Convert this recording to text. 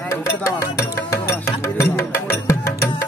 தான் வரணும்.